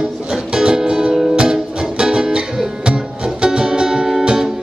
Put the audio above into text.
(no speech)